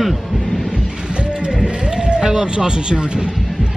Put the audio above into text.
I love sausage sandwiches.